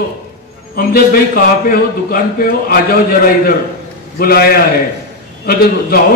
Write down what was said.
अमजद भाई कहाँ पे हो, दुकान पे हो, आ जाओ जरा इधर, बुलाया है। अरे जाओ।